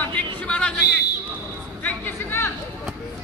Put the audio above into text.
Tek kişi baraja geç. Tek kişi kal.